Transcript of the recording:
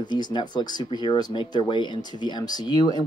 These Netflix superheroes make their way into the MCU, and